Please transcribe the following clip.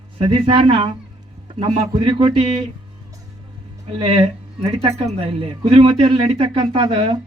ಸದಿಸಾರನ ನಮ್ಮ ಕುದುರೆಕೋಟಿ ಅಲ್ಲಿ ನಡೀತಕ್ಕಂಥ, ಇಲ್ಲಿ ಕುದುರೆಮೋತಿಯಲ್ಲಿ ನಡೀತಕ್ಕಂಥದ್ದು.